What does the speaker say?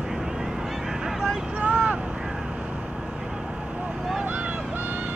Everybody drop!